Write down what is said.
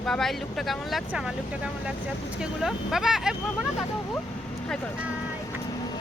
বাবা, এই লুকটা কেমন লাগছে? আমার লুকটা কেমন লাগছে? আর পুচকেগুলো, বাবা, মনা, টাটা বাবু, হাই করো।